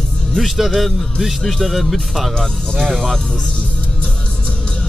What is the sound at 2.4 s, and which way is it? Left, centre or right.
Speech, centre.